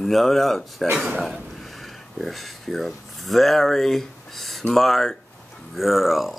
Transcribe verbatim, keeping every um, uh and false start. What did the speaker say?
No notes next time. You're, you're a very smart girl.